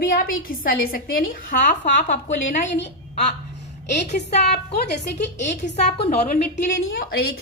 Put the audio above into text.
भी आप एक हिस्सा ले सकते हैं, यानी हाफ हाफ आपको लेना है, यानी एक हिस्सा आपको, जैसे कि एक हिस्सा आपको नॉर्मल मिट्टी लेनी है और एक